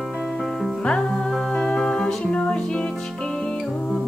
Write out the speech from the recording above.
Máš nožičky.